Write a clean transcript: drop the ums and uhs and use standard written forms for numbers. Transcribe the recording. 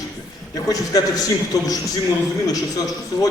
Я хочу сказати всім, хто всі ми розуміли, що сьогодні.